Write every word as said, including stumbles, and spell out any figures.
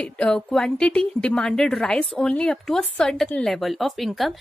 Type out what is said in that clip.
Quantity demanded rise only up to a certain level of income.